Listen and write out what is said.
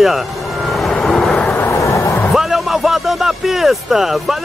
Valeu, malvadão da pista! Valeu!